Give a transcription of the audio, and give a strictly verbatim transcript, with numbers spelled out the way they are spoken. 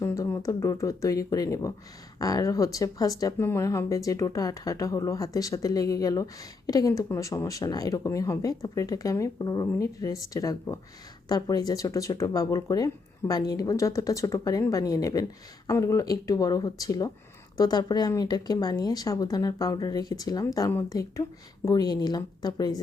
সুন্দর মতো ডো তৈরি করে নেব। আর হচ্ছে ফার্স্টে আপনার মনে হবে যে ডোটা আঠা আঠা হলো, হাতের সাথে লেগে গেল, এটা কিন্তু কোনো সমস্যা না, এরকমই হবে। তারপর এটাকে আমি পনেরো মিনিট রেস্টে রাখবো। তারপরে এই যে ছোটো ছোটো বাবল করে বানিয়ে নেব, যতটা ছোটো পারেন বানিয়ে নেবেন। আমারগুলো একটু বড় হচ্ছিল। তো তারপরে আমি এটাকে বানিয়ে সাবুদানার পাউডার রেখেছিলাম, তার মধ্যে একটু গড়িয়ে নিলাম। তারপরে এই যে।